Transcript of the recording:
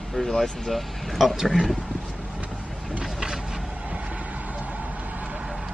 Where's your license at? Oh, it's right here.